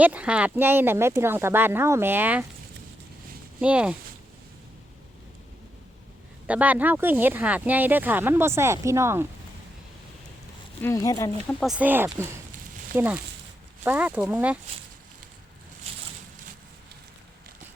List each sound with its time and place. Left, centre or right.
0.0 s speech: centre
3.6 s speech: centre
6.5 s speech: centre
10.8 s speech: centre
11.6 s speech: centre
15.9 s a sound: right